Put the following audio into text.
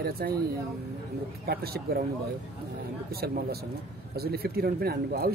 चाहिँ हाम्रो पार्टनरसिप गराउनु भयो हाम्रो कुशल मल्लसँग। हजुरले 50 रन पनि हान्नुभयो। हाउ।